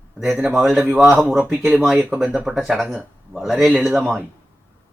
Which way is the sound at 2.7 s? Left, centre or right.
Centre.